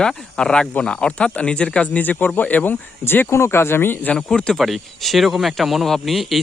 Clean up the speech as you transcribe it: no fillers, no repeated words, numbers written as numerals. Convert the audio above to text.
রাখবো না, অর্থাৎ নিজের কাজ নিজে করব এবং যে কোনো কাজ আমি যেন করতে পারি সেরকম একটা মনোভাব নিয়ে এই।